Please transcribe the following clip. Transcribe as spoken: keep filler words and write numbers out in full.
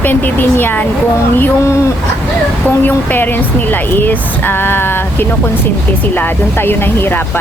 Depende din yan kung yung kung yung parents nila is uh, kinukonsinti sila, doon tayo nahihirapan.